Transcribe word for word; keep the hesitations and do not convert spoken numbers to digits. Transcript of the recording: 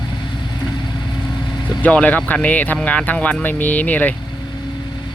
สุดยอดเลยครับคันนี้ทำงานทั้งวันไม่มีนี่เลย